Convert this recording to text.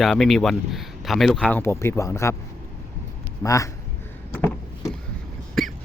จะไม่มีวันทำให้ลูกค้าของผมผิดหวังนะครับ มา